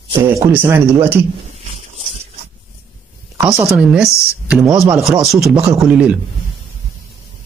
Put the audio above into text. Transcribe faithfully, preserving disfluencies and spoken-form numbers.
كل اللي سامعني دلوقتي، خاصة الناس اللي مواظبة على قراءة سورة البقرة كل ليلة.